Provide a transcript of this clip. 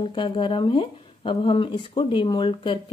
हल्का गर्म है। अब हम इसको डीमोल्ड करके।